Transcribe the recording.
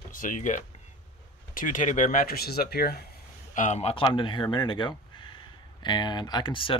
So you get two teddy bear mattresses up here. I climbed in here a minute ago, and I can set